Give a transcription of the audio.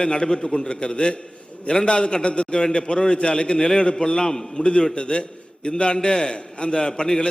நடைபெற்றுக் கொண்டிருக்கிறது. இரண்டாவது கட்டத்திற்கு வேண்டிய புறவழிச்சாலைக்கு நிலையெடுப்பெல்லாம் முடிந்துவிட்டது. இந்த ஆண்டே அந்த பணிகளை